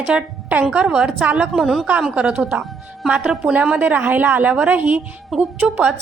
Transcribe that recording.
टँकरवर चालक म्हणून काम करत होता. मात्र पुण्यामध्ये राहायला आल्यावरही गुपचूपच.